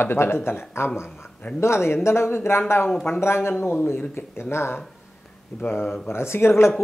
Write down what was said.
10 தலை. ஆமாம் ஆமாம், ரெண்டும் அதை எந்த அளவுக்கு கிராண்டாக அவங்க பண்ணுறாங்கன்னு ஒன்று இருக்குது. ஏன்னா இப்போ ரசிகர்களை.